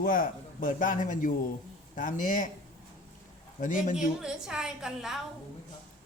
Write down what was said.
ว่าเปิดบ้านให้มันอยู่ ตามนี้ วันนี้ เด็กมันอยู่ หญิงหรือชายกันเล่า